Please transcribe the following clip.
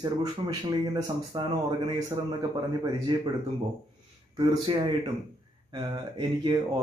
Cherupushpa mission ലീഗിന്റെ സംസ്ഥാന organiser എന്നൊക്കെ പറഞ്ഞ് പരിചയപ്പെടുത്തുമ്പോൾ തീർച്ചയായിട്ടും എനിക്ക്.